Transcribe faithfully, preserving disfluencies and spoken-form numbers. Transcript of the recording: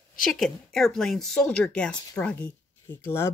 Chicken, airplane, soldier, gasped Froggy. He glubbed.